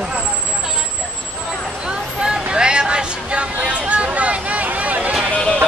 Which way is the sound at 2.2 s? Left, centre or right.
Right.